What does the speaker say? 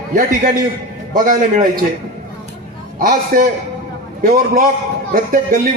या ठिकाणी बघायला मिळायचे. आज ते पेवर ब्लॉक प्रत्येक गल्ली.